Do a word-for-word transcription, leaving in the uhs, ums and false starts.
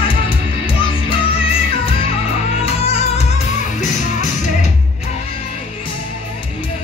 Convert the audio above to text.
What's going on? I said, hey, yeah, yeah.